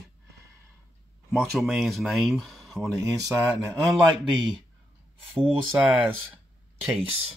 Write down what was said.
Macho Man's name on the inside. Now, unlike the full-size case,